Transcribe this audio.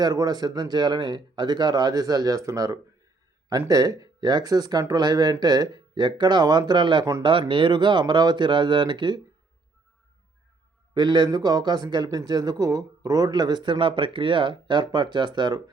కూడా సిద్ధం చేయాలని అధికారులు ఆదేశాలు చేస్తున్నారు. అంటే access control highway అంటే ఎక్కడ అవాంతరాలు లేకుండా నేరుగా అమరావతి రాజధానికి వెళ్ళేందుకు అవకాశం కల్పించేందుకు రోడ్ల విస్తరణ ప్రక్రియ ఏర్పాటు చేస్తారు.